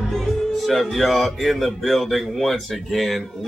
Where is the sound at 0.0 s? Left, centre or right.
Centre.